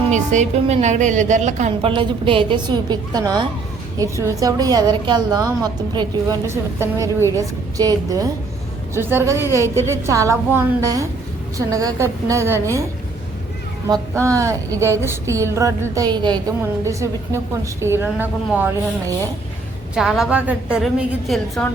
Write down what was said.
Miss అయిపోయి మేము అక్కడ వెళ్ళేదారిలో కనపడలేదు. ఇప్పుడు అయితే చూపిస్తాను. ఇది చూసేప్పుడు ఎదరికి వెళ్దాం. మొత్తం ప్రతి ఒక్కటి చూపిస్తాను, మీరు వీడియో స్కిప్ చేయొద్దు. చూసారు కదా, ఇది అయితే చాలా బాగుంది. చిన్నగా కట్టినా కానీ మొత్తం ఇదైతే స్టీల్ రోడ్లతో, ఇదైతే ముందు చూపించిన కొన్ని స్టీల్ ఉన్నాయి, కొన్ని మామూలుగా ఉన్నాయి. చాలా బాగా కట్టారు. మీకు తెలుసు.